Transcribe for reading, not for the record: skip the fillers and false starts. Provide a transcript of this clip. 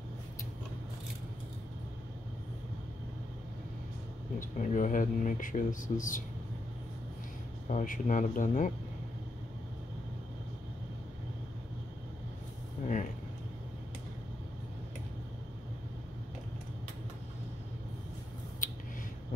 I'm just going to go ahead and make sure this is, probably should not have done that. Alright.